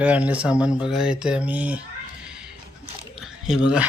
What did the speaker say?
आणले सामान बघा इथे आम्ही. हे बघा.